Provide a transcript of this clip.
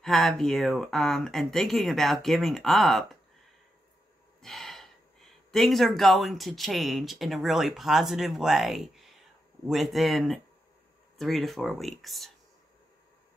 have you, and thinking about giving up, things are going to change in a really positive way within 3 to 4 weeks.